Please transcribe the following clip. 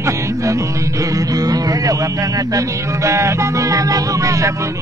Yeye wakangata buloba.